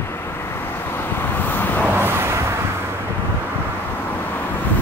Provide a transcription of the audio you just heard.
(no speech)